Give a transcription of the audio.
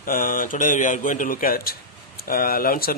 Today we are going to look at 11th.